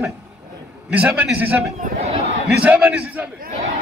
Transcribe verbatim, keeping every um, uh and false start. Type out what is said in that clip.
Niseme nisiseme? Niseme nisiseme?